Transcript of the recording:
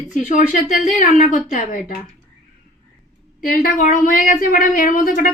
সর্ষের তেল দিয়ে রান্না করতে হবে এটা। তেলটা গরম হয়ে গেছে, এবার আমি এর মধ্যে কটা